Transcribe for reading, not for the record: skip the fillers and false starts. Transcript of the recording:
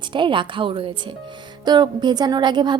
রাখাও রয়েছে। তো ভেজানোর আগে।